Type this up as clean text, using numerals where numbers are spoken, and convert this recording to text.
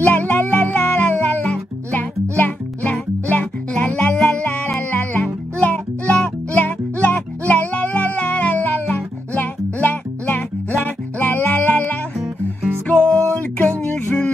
Сколько не живи.